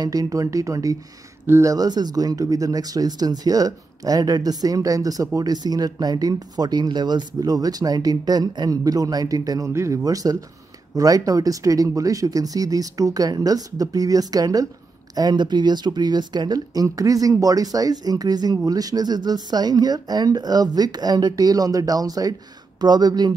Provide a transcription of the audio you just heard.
1920 levels is going to be the next resistance here, and at the same time the support is seen at 1914 levels, below which 1910 and below 1910 only reversal. Right now it is trading bullish. You can see these two candles, the previous candle and the previous to previous candle, increasing body size, increasing bullishness is the sign here, and a wick and a tail on the downside, probably.